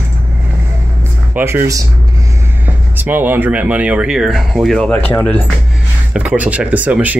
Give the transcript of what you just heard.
Washers. Small laundromat money over here. We'll get all that counted. Of course, we'll check the soap machine.